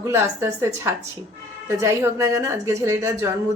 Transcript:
আস্তে আস্তে ছাড়ছি। তো যাই হোক না কেন, আজকে ছেলেটার জন্ম।